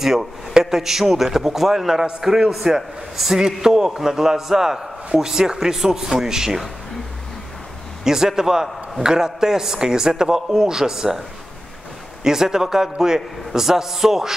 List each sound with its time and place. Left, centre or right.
0.0 s a man's voice: centre
8.0 s a man's voice: centre
12.2 s a man's voice: centre